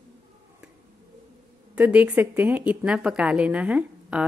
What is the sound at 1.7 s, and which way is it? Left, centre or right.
Speech, centre.